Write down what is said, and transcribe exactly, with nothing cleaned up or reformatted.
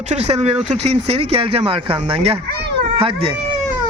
Otur sen, ben oturtayım seni, geleceğim arkandan, gel. Hadi.